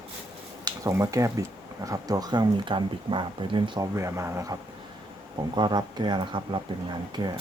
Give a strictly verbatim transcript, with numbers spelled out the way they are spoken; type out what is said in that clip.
ส่งมาแก้ brick นะครับ ตัวเครื่องมีการ brick มาไปเล่นซอฟต์แวร์มานะครับ ผมก็รับแก้นะครับ รับเป็นงานแก้